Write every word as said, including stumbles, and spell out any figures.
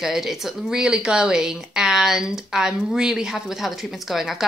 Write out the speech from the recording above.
Good. It's really glowing, and I'm really happy with how the treatment's going. I've got